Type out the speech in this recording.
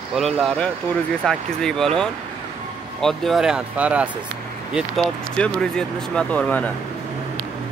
Balonlari 408 lik balon. Oddiy variant, farasiz. 7 ot kuchi, 170 motor mana.